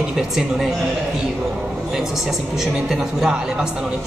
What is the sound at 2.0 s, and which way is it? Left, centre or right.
A woman's voice, centre.